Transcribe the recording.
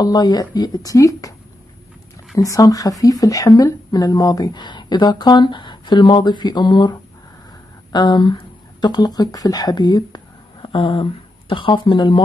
الله يأتيك إنسان خفيف الحمل من الماضي. إذا كان في الماضي في أمور تقلقك في الحبيب، تخاف من الماضي.